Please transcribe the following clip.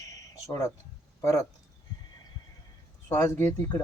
सोडत परत श्वास घेत इकडं.